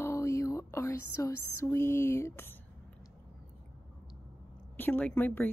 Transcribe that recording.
Oh, you are so sweet. You like my bracelet?